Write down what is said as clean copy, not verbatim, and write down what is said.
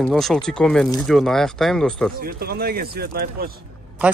Ошол Тико менен видеону аяктайм, достор. Цвети кандай экен? Цветин айтып койчу.